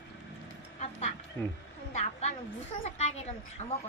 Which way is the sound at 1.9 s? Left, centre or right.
Left.